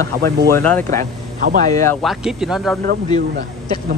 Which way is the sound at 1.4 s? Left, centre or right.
Right.